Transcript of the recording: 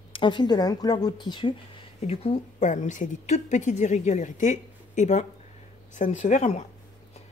Un fil de la même couleur que votre tissu. Et du coup, voilà, même s'il y a des toutes petites irrégularités, et ben, ça ne se verra moins.